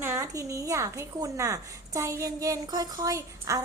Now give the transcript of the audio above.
นะ ทีนี้อยากให้คุณน่ะ ใจเย็นๆ ค่อยๆ